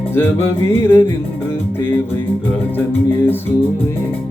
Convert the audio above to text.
ஜெப வீரர் இன்று தேவை ராஜன் இயேசுவே.